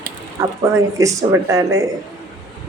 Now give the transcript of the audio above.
അപ്പോൾ നിങ്ങൾക്ക് ഇഷ്ടപ്പെട്ടാൽ.